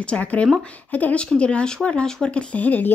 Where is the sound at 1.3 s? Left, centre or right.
Left.